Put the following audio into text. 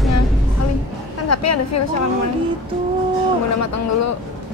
Nah, kali. Kan tapi ada virus kan kemarin. Gitu. Udah matang dulu.